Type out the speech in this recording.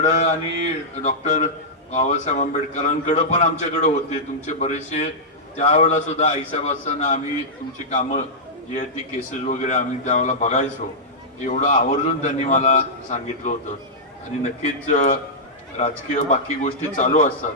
आणि डॉक्टर बाबासाहेब आंबेडकरांकडे पण आमच्याकडे होते तुमचे बरेचसे. त्यावेळेला सुद्धा आईसाहेब असताना आम्ही तुमची कामं जी आहेत ती केसेस वगैरे आम्ही त्यावेळेला बघायचो. एवढं आवर्जून त्यांनी मला सांगितलं होतं. आणि नक्कीच राजकीय बाकी गोष्टी चालू असतात.